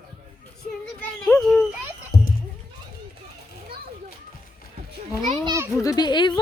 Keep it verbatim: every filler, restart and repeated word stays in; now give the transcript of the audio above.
Şimdi ben Aa, burada bir ev.